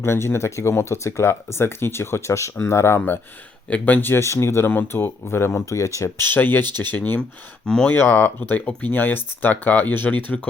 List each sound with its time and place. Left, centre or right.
0.0 s speech: left
3.7 s speech: left
4.1 s speech: left
4.6 s speech: left
6.0 s speech: left
7.6 s speech: centre
7.9 s speech: left